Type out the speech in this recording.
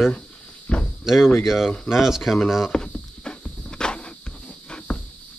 There we go. Now it's coming out.